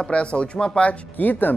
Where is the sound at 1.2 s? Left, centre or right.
Left.